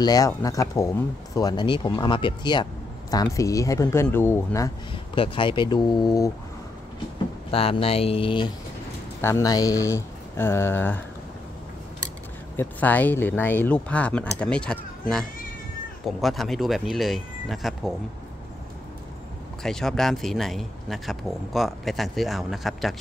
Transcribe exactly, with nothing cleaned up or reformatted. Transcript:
แล้วนะครับผมส่วนอันนี้ผมเอามาเปรียบเทียบสามสีให้เพื่อนๆดูนะเผื่อใครไปดู ตามใน ตามใน เ เว็บไซต์หรือในรูปภาพมันอาจจะไม่ชัดนะ ผมก็ทำให้ดูแบบนี้เลยนะครับผม ใครชอบด้ามสีไหนนะครับผมก็ไปสั่งซื้อเอานะครับจาก